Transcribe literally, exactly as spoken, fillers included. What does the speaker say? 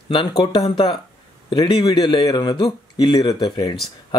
ನಾನು ಕೊಟ್ಟಂಥ ready video layer ಅನ್ನೋದು ಇಲ್ಲಿರುತ್ತೆ ಫ್ರೆಂಡ್ಸ್.